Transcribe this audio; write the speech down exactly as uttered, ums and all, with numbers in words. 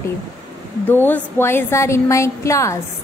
Those boys are in my class.